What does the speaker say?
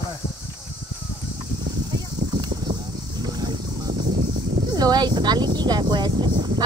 লৈ আহিছো, কালি কি গাই কৈ আছিলে।